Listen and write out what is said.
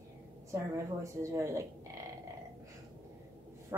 Sorry, my voice is really like.